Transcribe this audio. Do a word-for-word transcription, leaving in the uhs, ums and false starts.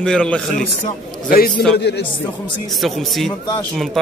الله يخليك. زيد النمرة ديال ستة وخمسين ستة وخمسين ثمنطاش.